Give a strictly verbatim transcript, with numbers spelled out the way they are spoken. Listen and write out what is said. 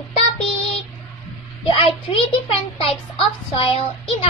Topic! There are three different types of soil in